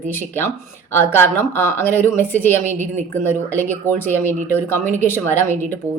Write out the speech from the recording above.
പ്രതീക്ഷിക്കാം. കാരണം അങ്ങനെ ഒരു മെസ്സേജ് ചെയ്യാൻ വേണ്ടിയിട്ട് നിൽക്കുന്നൊരു, അല്ലെങ്കിൽ കോൾ ചെയ്യാൻ വേണ്ടിയിട്ട് ഒരു കമ്മ്യൂണിക്കേഷൻ വരാൻ വേണ്ടിയിട്ട് പോകുന്ന.